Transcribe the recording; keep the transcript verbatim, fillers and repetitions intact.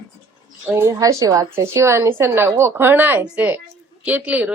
એ હાચી વાત છે. શિવાની છે ને બહુ ઘણાય છે કેટલી.